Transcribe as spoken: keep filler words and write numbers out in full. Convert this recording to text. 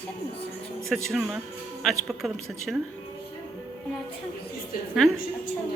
Saçını mı? Aç bakalım saçını. Bunu açar mısın? Hı? Açalım.